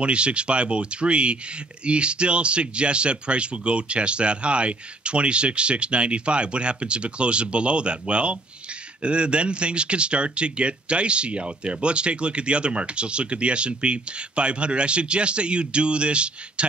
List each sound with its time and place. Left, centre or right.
0.0 s speech: right